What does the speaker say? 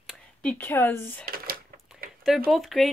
Because they're both great.